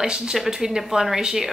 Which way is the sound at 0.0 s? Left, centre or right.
Right.